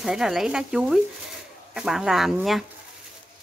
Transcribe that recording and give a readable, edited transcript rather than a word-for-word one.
Thể là lấy lá chuối các bạn làm nha.